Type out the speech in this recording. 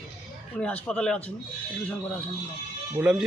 উনি হাসপাতালে আছেন, অ্যাডমিশন করা আছেন। বললাম যে।